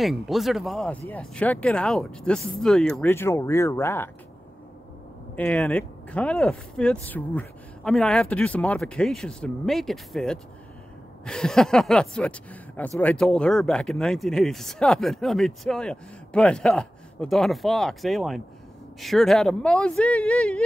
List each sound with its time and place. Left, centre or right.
0.0 s speech: centre
5.3 s speech: centre